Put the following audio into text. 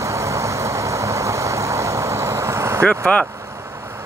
Good putt.